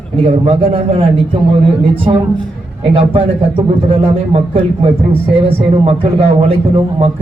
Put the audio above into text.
இன்னைக்கு அவர் மகனாக நான் நிற்கும் போது நிச்சயம் எங்க அப்பா எனக்கு கற்றுக் கொடுத்தது எல்லாமே மக்களுக்கு எப்படி சேவை செய்யணும், மக்களுக்காக உழைக்கணும், மக்கள்.